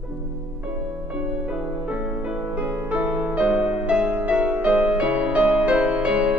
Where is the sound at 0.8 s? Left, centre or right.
Centre.